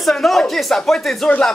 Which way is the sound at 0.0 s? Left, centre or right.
Centre.